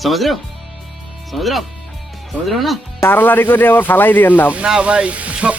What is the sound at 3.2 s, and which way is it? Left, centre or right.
Speech, left.